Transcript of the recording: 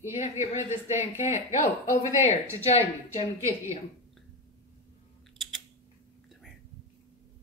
You have to get rid of this damn cat. Go over there to Jamie. Jamie, get him. Come here.